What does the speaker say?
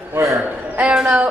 Where? I don't know.